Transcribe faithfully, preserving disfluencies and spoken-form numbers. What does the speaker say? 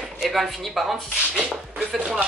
Et ben elle finit par anticiper le fait qu'on la